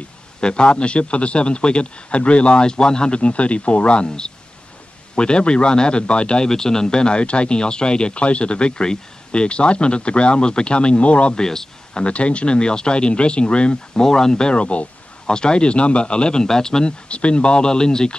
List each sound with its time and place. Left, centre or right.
0.4 s a man's voice: left
11.3 s speech: centre
11.9 s a man's voice: left
14.0 s speech: centre
14.5 s a man's voice: left
17.1 s a man's voice: left